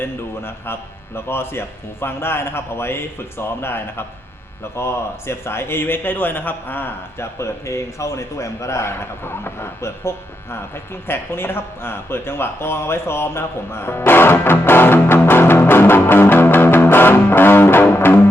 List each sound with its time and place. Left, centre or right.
0.0 s speech: left